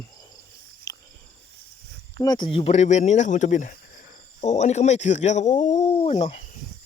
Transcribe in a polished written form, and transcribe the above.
น่าจะอยู่บริเวณนี้นะครับผมจะบิน โอ้อันนี้ก็ไม่ถือแล้วครับโอ้ยเนาะ